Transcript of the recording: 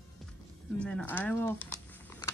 And then I will